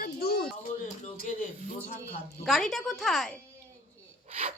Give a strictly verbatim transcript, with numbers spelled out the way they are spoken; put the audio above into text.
দুধ। শহরের লোকেদের প্রধান খাদ্য। গাড়িটা কোথায়?